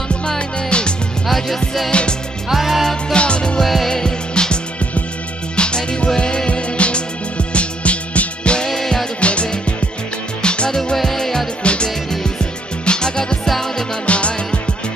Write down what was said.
My name, I just say I have gone away. Anyway, way out of living, got a way out of living easy. I got the sound in my mind.